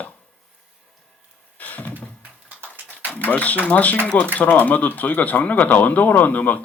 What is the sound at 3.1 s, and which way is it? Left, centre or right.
Speech, left.